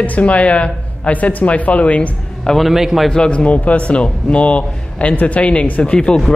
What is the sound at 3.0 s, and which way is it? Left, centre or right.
A man's voice, centre.